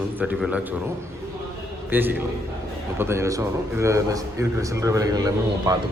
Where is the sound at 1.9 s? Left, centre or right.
Centre.